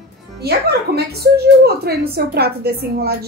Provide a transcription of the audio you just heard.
E agora, como é que surgiu outro aí no seu prato desse enroladinho?